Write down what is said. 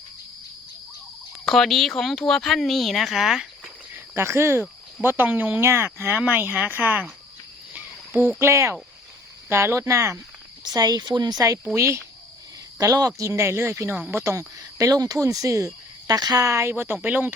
ข้อดีของถั่วพันธุ์นี้นะคะ ก็คือบ่ต้องยุ่งยากหาไม้หาค้าง ปลูกแล้วก็รดน้ำใส่ฝุ่นใส่ปุ๋ย ก็รอกินได้เลยพี่น้องบ่ต้องไปลงทุนซื้อตาข่ายบ่ต้องไปลง